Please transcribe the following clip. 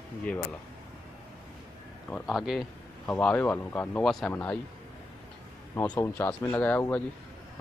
ये वाला। और आगे हवावे वालों का नोवा 7i 949 में लगाया हुआ जी।